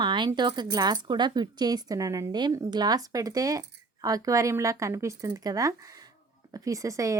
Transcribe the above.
ఆయనతో ఒక గ్లాస్ కూడా ఫిట్ చేయిస్తున్నానండి. గ్లాస్ పెడితే అక్వేరియంలా కనిపిస్తుంది కదా, ఫిషెస్.